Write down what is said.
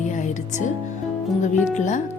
ஆயிடுச்சு. உங்கள் வீட்டில்.